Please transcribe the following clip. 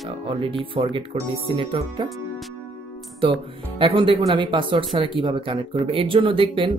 Already forget করে দিচ্ছি নেটওয়ার্কটা। তো এখন দেখুন আমি পাসওয়ার্ড ছাড়া কিভাবে কানেক্ট করবো। এর জন্য দেখবেন